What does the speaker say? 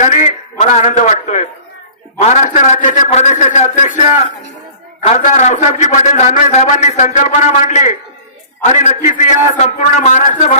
ठिकाणी मला आनंद वाटतोय. महाराष्ट्र राज्याचे प्रदेशाचे अध्यक्ष खासदार रावसाहेबजी पाटील दानवे साहेबांनी संकल्पना मांडली आणि नक्कीच या संपूर्ण महाराष्ट्र.